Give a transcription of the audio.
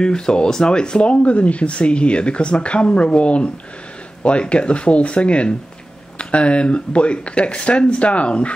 Those. Now it's longer than you can see here because my camera won't like get the full thing in, but it extends down.